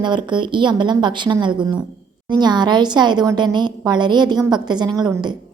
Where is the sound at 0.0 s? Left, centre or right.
Centre.